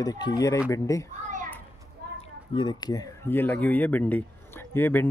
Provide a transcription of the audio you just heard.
देखिए ये रही भिंडी, ये देखिए ये लगी हुई है भिंडी। ये भिंडी।